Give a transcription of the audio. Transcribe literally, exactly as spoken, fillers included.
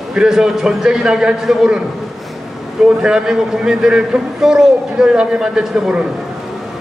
그래서 전쟁이 나게 할지도 모르는, 또 대한민국 국민들을 극도로 분열하게 만들지도 모르는.